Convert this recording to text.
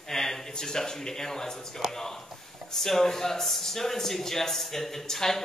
And it's just up to you to analyze what's going on. So Snowden suggests that the type